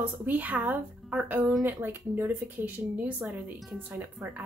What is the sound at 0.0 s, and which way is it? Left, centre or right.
A woman's voice, right.